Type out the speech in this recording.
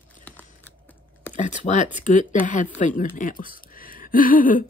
That's why it's good to have fingernails.